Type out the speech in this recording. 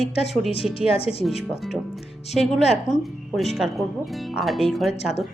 দিকটা ছড়িয়ে ছিটিয়ে আছে জিনিসপত্র, সেগুলো এখন পরিষ্কার করব। আর এই ঘরের চাদর।